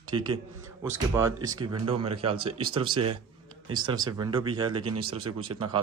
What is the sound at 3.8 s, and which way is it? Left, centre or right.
Speech, centre.